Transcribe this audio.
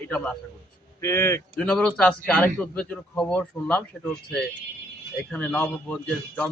এটা আমরা আশা করছি। দুই নম্বর হচ্ছে আজকে আরেকটা উদ্বেগজনক খবর শুনলাম, সেটা হচ্ছে এখানে নবাবগঞ্জের।